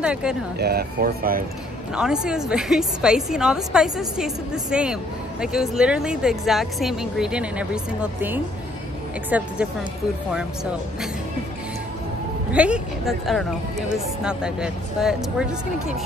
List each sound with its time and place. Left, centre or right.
0.0 s speech: centre
0.6 s speech: right
2.0 s a woman's voice: centre
12.5 s a woman's voice: centre